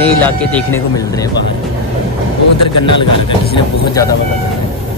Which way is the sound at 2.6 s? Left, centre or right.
Left.